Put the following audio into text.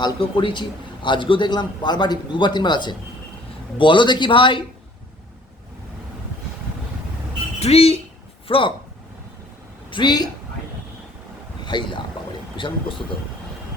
কালকেও করিয়েছি, আজকেও দেখলাম বারবার দুবার তিনবার আছে। বলো দেখি ভাই, tree frog, tree হাইলা, বাবারে বিশাল মুখস্থ তো।